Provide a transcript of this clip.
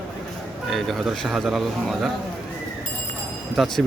এই যে হযরত শাহজালাল মাজার যাচ্ছি।